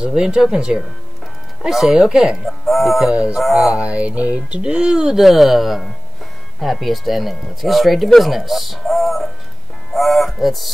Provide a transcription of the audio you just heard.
Zillion tokens here. I say okay, because I need to do the happiest ending. Let's get straight to business. Let's